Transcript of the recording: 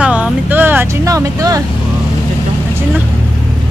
Mấy tôi chỉ nó mấy tôi chỉ nó.